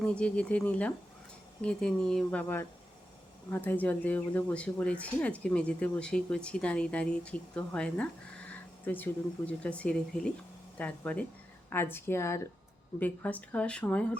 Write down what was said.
নিজে গেঁথে নিলাম, গেঁথে নিয়ে বাবার মাথায় জল দেবে বলে বসে পড়েছি। আজকে মেঝেতে বসেই করছি, দাঁড়িয়ে দাঁড়িয়ে ঠিক তো হয় না। তো চলুন পুজোটা সেরে ফেলি। তারপরে আজকে আর ব্রেকফাস্ট খাওয়ার সময় হলো।